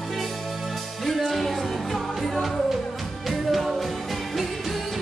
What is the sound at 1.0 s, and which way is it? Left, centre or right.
Music, centre.